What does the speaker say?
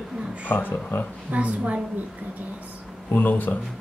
Not sure. Past, huh? Past 1 week, I guess. Who knows?